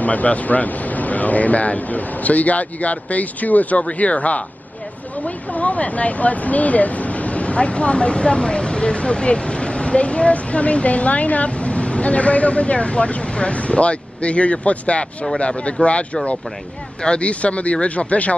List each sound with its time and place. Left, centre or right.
0.0 s speech: left